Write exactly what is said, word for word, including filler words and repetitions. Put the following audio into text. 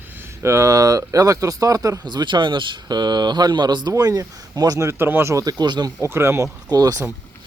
Е, Електростартер, звичайно ж, е, гальма роздвоєні, можна відтормажувати кожним окремо колесом.